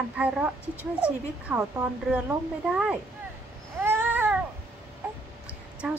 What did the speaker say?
ไพเราะที่ช่วยชีวิตเขาตอนเรือล่มไม่ได้ เจ้า